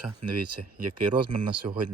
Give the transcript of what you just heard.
Дивіться, який розмір на сьогодні.